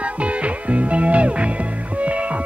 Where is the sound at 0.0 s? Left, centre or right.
Right.